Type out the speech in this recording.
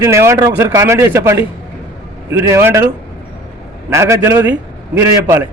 వీటిని ఏమంటారు ఒకసారి కామెంట్ చేసి చెప్పండి. వీటిని ఏమంటారు నాకైతే తెలియదు, మీరే చెప్పాలి.